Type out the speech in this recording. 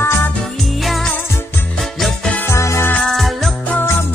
Arabia, lo ke sana lo.